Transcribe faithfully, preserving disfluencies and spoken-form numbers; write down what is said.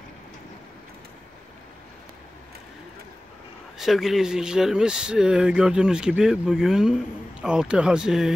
Sevgili izleyicilerimiz, gördüğünüz gibi bugün altı Haziran.